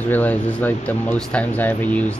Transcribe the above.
Realize this is like the most times I ever used.